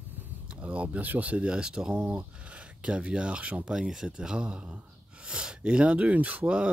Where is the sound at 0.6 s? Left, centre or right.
Right.